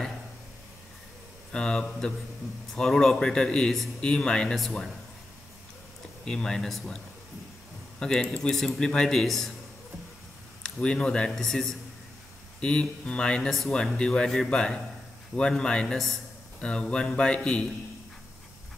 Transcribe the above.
The forward operator is E minus 1, E minus 1. Again, if we simplify this, we know that this is E minus 1 divided by 1 minus 1 by E.